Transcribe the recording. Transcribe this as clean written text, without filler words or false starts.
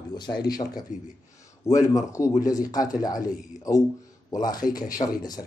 وسائل شەڕ کە پێی بێ. والمركوب الذي قاتل عليه، أو وڵاخەی کە شەڕی لەسەر.